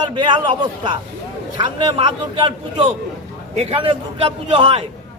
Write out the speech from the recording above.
বেহাল অবস্থা। সামনে মা দুর্গার পুজো, এখানে দুর্গা পুজো হয়।